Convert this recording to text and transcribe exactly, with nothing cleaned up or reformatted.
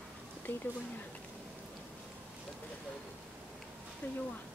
Đi được qua nhà. Tôi vô à?